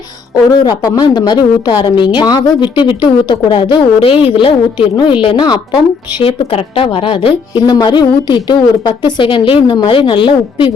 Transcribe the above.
ஒரு ஒரு அப்பமா இந்த மாதிரி ஊற்ற ஆரம்பிங்க. மாவு விட்டு விட்டு ஊற்றக்கூடாது, ஒரே இதில் ஊற்றிடணும். இல்லைன்னா அப்பம் ஷேப்பு கரெக்டாக வராது. இந்த மாதிரி ஊற்றிட்டு ஒரு 10 செகண்ட்லேயே இந்த மாதிரி நல்லா உப்பி.